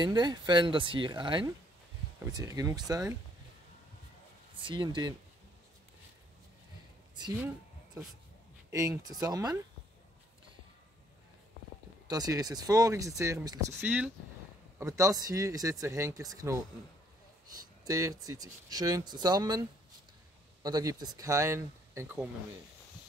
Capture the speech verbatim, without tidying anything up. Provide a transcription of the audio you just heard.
Ende, fällen das hier ein. Ich habe jetzt hier genug Seil. Ziehen den, ziehen das eng zusammen. Das hier ist jetzt vorig, ist jetzt eher ein bisschen zu viel. Aber das hier ist jetzt der Henkersknoten. Der zieht sich schön zusammen und da gibt es kein Entkommen mehr.